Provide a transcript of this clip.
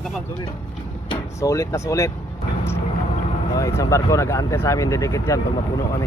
Sulit na sulit. Oh, isang barko nag-aantay sa amin, didikit yan pag mapuno kami.